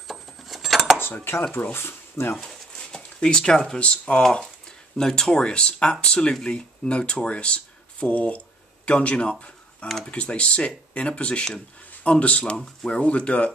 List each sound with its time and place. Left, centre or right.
0.1 s cutlery: centre
0.9 s dishes: left
1.5 s speech: left
2.4 s speech: centre
4.2 s speech: centre